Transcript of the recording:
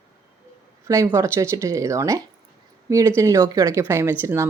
Flame കുറച്ച് വെച്ചിട്ട് ചെയ്തോണേ. മീഡിയത്തിന് Lockie ഇടയ്ക്ക് ഫ്ലെയിം വെച്ചിരുന്നാൽ.